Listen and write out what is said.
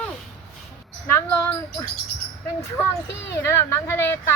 น้ำลง เป็นช่วงที่ระดับน้ำทะเลต่